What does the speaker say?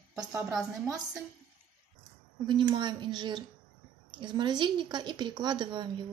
Пастообразной массы. Вынимаем инжир из морозильника и перекладываем его.